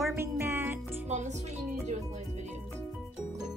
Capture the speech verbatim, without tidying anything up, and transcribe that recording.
Warming mat. Mom, this is what you need to do with Leia's videos.